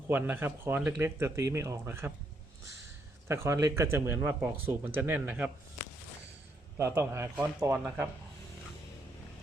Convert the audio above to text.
ควรนะครับค้อนเล็กๆจะตีไม่ออกนะครับ ถ้าค้อนเล็กก็จะเหมือนว่าปลอกสูบมันจะแน่นนะครับ เราต้องหาค้อนปอนนะครับ